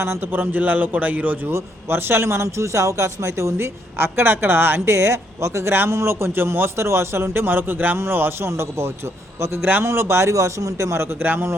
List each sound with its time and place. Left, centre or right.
0.0 s a man's voice: right
1.5 s speech: right
4.9 s speech: right
5.7 s a man's voice: right
10.9 s speech: right